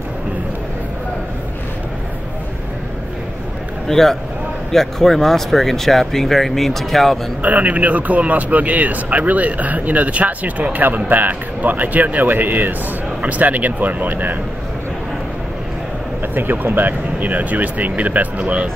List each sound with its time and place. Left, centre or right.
3.9 s speech: centre
7.4 s speech: right
16.2 s speech: right